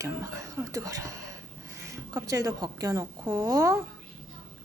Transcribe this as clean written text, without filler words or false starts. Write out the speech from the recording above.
엄마가. 뜨거라. 껍질도 벗겨놓고.